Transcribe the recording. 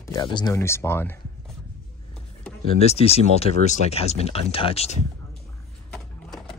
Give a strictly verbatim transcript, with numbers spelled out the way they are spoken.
Yeah, there's no new Spawn. And then this D C Multiverse like has been untouched.